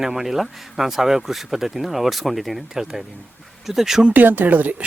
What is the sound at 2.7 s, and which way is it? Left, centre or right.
Speech, centre.